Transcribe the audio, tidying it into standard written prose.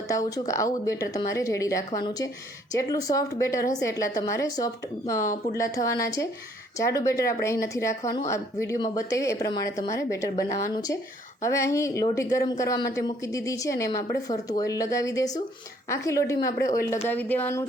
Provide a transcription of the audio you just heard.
બતાવું છું કે આવું બેટર તમારે રેડી રાખવાનું છે. જેટલું સોફ્ટ બેટર હશે એટલા તમારે સોફ્ટ પુડલા થવાના છે. જાડું બેટર આપણે અહીં નથી રાખવાનું. આ વિડીયોમાં બતાવ્યું એ પ્રમાણે તમારે બેટર બનાવવાનું છે. હવે અહીં લોઢી ગરમ કરવા માટે મૂકી દીધી છે અને એમાં આપણે ફરતું ઓઇલ લગાવી દઈશું. આખી લોઢીમાં આપણે ઓઇલ લગાવી દેવાનું.